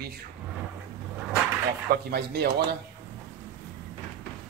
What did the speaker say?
Bicho. Ó, ficou aqui mais meia hora.